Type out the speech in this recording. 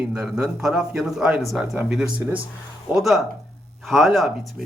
Yayınlarının paraf yanıt aynı zaten bilirsiniz. O da hala bitmedi.